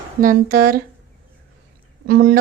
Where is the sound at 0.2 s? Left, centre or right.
Right.